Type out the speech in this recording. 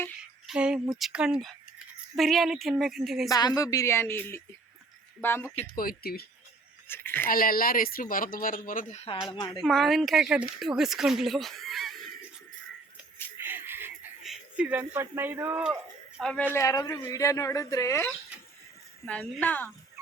ಏ, ಮುಚ್ಕೊಂಡ್ ಬಾ. Biryani ತಿನ್ಬೇಕಂತ guys. Bamboo biryani. ಇಲ್ಲಿ ಬ್ಯಾಂಬು ಕಿತ್ಕೊಯ್ತೀವಿ. ಅಲ್ಲೆಲ್ಲಾರ ಹೆಸರು ಬರ್ದು ಬರ್ದು ಬರ್ದು ಹಾಳು ಮಾಡಿ. ಮಾವಿನಕಾಯಿ ಕದ್ಬಿಟ್ಟು ಉಗಿಸ್ಕೊಂಡ್ಲು. ಶ್ರೀರಂಗಪಟ್ಟಣ ಇದು. ಆಮೇಲೆ ಯಾರಾದ್ರೂ ವಿಡಿಯೋ ನೋಡಿದ್ರೆ ನನ್ನ.